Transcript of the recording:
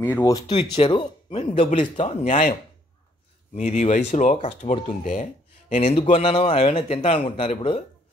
మీరు వస్తువు ఇచ్చారు, మేము డబ్బులు ఇస్తాం, న్యాయం. మీరు ఈ వయసులో కష్టపడుతుంటే నేను ఎందుకు కొన్నాను, ఏమైనా తింటాను అనుకుంటున్నారు ఇప్పుడు?